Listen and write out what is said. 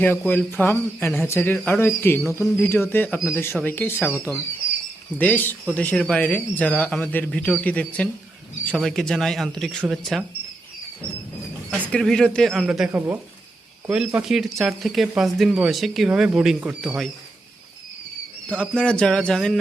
Quail farm and হ্যাচারির আরও একটি নতুন ভিডিওতে আপনাদের সবাইকে স্বাগতম। দেশ ও দেশের বাইরে যারা আমাদের ভিডিওটি দেখছেন সবাইকে জানাই আন্তরিক শুভেচ্ছা। আজকের ভিডিওতে আমরা দেখাবো কোয়েল পাখির 4 থেকে 5 দিন বয়সে কিভাবে বোর্ডিং করতে হয়। তো আপনারা যারা জানেন।